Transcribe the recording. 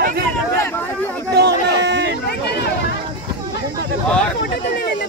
और।